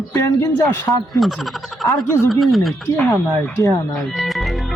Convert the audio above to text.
Pant কিনছি আর shirt কিনছি, আর কিছু কিনি নাই। টিহা নাই, টিহা নাই।